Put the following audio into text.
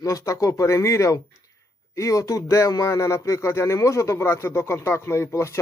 Ось тако переміряв. І отут, де в мене, наприклад, я не можу добратися до контактної площадки.